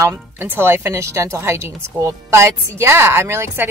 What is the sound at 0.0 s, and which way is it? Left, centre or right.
A woman's voice, right.